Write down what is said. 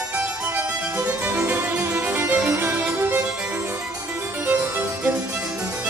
(no speech)